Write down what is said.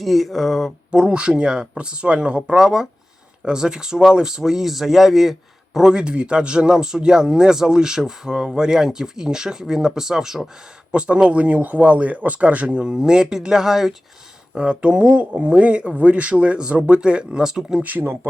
Порушення процесуального права зафіксували в своїй заяві про відвід, адже нам суддя не залишив варіантів інших. Він написав, що постановлені ухвали оскарженню не підлягають. Тому ми вирішили зробити наступним чином.